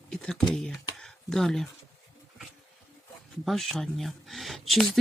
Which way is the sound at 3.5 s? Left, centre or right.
Centre.